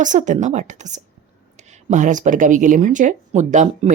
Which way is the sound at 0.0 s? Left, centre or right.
Right.